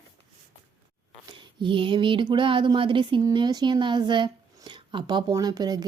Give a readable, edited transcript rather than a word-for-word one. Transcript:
என் வீடு கூட அது மாதிரி சின்ன விஷயந்தான் சார். அப்பா போன பிறகு.